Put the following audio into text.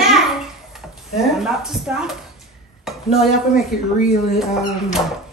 Yeah? I'm about to stop. No, you have to make it really.